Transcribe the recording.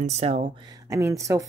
So, I mean, so